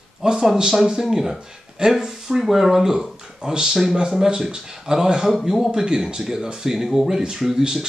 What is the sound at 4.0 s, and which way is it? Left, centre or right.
Speech, centre.